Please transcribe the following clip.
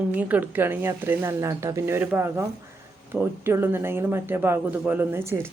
മുങ്ങി കിടക്കുകയാണെങ്കിൽ അത്രയും നല്ല കേട്ടോ. പിന്നെ ഒരു ഭാഗം പൊറ്റുള്ളൂന്നുണ്ടെങ്കിൽ മറ്റേ ഭാഗം ഇതുപോലെ ഒന്ന് ചെരിച്ച്.